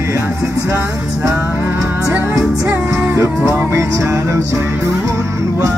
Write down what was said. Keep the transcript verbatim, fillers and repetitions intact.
อยากจะทักทาย แต่พอไม่เจอแล้วใจก็วุ่นวาย